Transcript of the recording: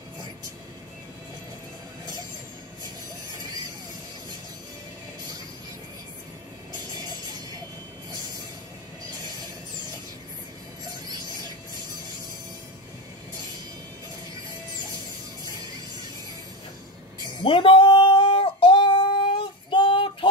Winner of the